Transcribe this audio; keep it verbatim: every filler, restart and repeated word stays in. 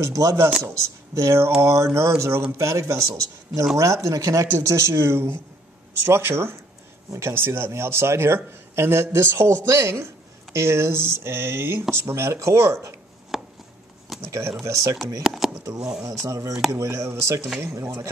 There's blood vessels, there are nerves, there are lymphatic vessels. And they're wrapped in a connective tissue structure. We kind of see that on the outside here. And that this whole thing is a spermatic cord. I think I had a vasectomy, but the wrong, that's not a very good way to have a vasectomy. We don't want to